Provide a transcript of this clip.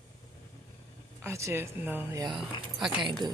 I just, no, y'all. I can't do it.